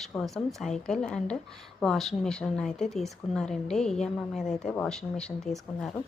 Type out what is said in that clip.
కోసం cycle and washing machine అయితే తీసుకున్నారండి. ఈఎంఐ మీద అయితే వాషింగ్ మిషన్ తీసుకున్నారు.